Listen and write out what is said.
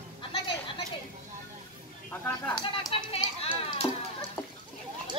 అన్నకై అన్నకై. అక్కడ. అక్కడక్కడనే.